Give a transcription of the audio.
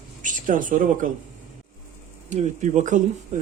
Piştikten sonra bakalım. Evet, bir bakalım.